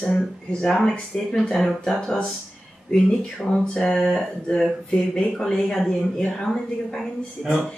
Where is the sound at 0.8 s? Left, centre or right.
Centre.